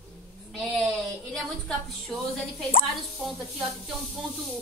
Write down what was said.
Ele é muito caprichoso, ele fez vários pontos aqui, ó, que tem um ponto.